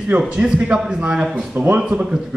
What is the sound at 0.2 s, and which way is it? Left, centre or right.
A man's voice, centre.